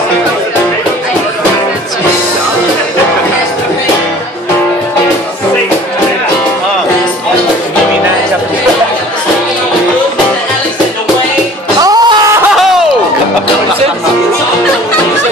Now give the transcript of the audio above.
Oh!